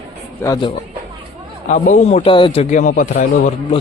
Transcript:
આ જો, આ બહુ મોટા જગ્યામાં પથરાયેલો વડલો.